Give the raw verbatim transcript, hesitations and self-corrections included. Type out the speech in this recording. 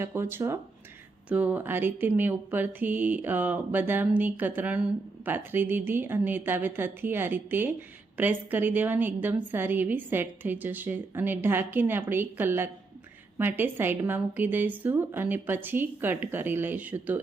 શકો છો. તો આ રીતે મેં ઉપરથી બદામની કતરણ પાથરી દીધી અને તાવેથાથી આ રીતે પ્રેસ કરી દેવાની, એકદમ સારી એવી સેટ થઈ જશે. અને ઢાંકીને આપણે એક કલાક માટે સાઈડમાં મૂકી દઈશું અને પછી કટ કરી લઈશું. તો.